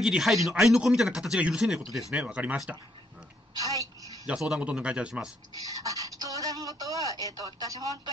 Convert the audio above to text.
り入りの合いの子みたいな形が許せないことですね。わかりました。はい。じゃあ相談事お願いいたします。あ、相談事は、私本当